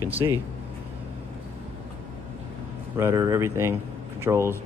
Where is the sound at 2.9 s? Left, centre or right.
Centre.